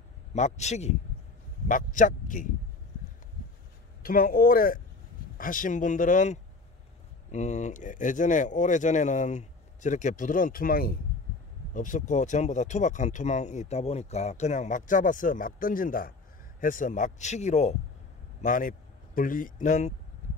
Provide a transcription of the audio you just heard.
막치기, 막잡기. 투망 오래 하신 분들은 예전에 오래전에는 저렇게 부드러운 투망이 없었고 전부 다 투박한 투망이 있다 보니까 그냥 막 잡아서 막 던진다 해서 막치기로 많이 불리는.